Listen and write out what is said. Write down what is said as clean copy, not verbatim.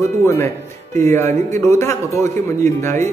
Vertu này thì những cái đối tác của tôi khi mà nhìn thấy.